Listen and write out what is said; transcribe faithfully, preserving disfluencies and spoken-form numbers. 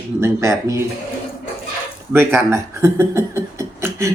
หนึ่งแปดมี ด้วยกันนะ